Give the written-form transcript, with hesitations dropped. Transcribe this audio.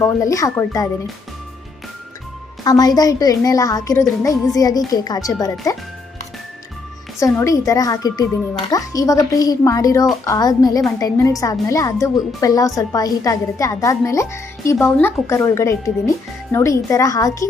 ಬೌಲಲ್ಲಿ ಹಾಕೊಳ್ತಾ ಇದ್ದೀನಿ. ಆ ಮೈದಾ ಹಿಟ್ಟು, ಎಣ್ಣೆ ಎಲ್ಲ ಹಾಕಿರೋದ್ರಿಂದ ಈಸಿಯಾಗಿ ಕೇಕ್ ಆಚೆ ಬರುತ್ತೆ. ಸೊ ನೋಡಿ, ಈ ಥರ ಹಾಕಿಟ್ಟಿದ್ದೀನಿ. ಇವಾಗ ಪ್ರೀ ಹೀಟ್ ಮಾಡಿರೋ ಆದಮೇಲೆ ಒಂದು 10 ಮಿನಿಟ್ಸ್ ಆದಮೇಲೆ ಅದು ಉಪ್ಪೆಲ್ಲ ಸ್ವಲ್ಪ ಹೀಟ್ ಆಗಿರುತ್ತೆ. ಅದಾದಮೇಲೆ ಈ ಬೌಲ್ನ ಕುಕ್ಕರ್ ಒಳಗಡೆ ಇಟ್ಟಿದ್ದೀನಿ. ನೋಡಿ, ಈ ಥರ ಹಾಕಿ.